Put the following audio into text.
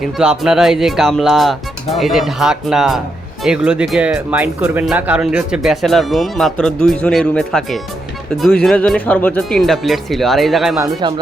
কিন্তু আপনারা এই যে গামলা, এই যে ঢাকনা, এগুলো দিকে মাইন্ড করবেন না, কারণ এটা হচ্ছে ব্যাচেলার রুম, মাত্র দুইজন এই রুমে থাকে। তো দুইজনের জন্য সর্বোচ্চ 3টা প্লেট ছিল। আর এই জায়গায় মানুষ আমরা।